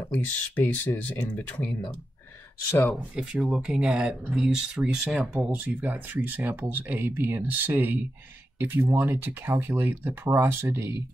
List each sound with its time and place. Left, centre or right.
0.1 s speech: left
3.2 s speech: centre
5.3 s speech: centre; by 11.0 s right